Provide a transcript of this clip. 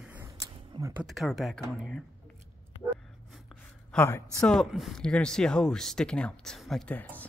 I'm going to put the cover back on here. Alright, so you're going to see a hose sticking out like this.